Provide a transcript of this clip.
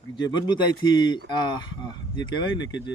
જે મજબૂતાઈથી આ જે કહેવાય ને કે જે.